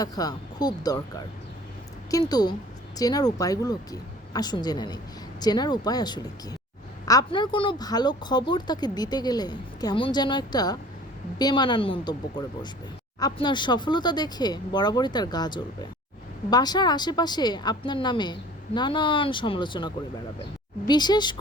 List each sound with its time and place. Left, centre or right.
0.0 s speech: centre
2.3 s a woman's voice: centre